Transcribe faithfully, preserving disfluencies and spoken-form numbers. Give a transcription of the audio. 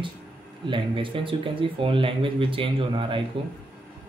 Language. Friends, you can see phone language will change on our iQOO.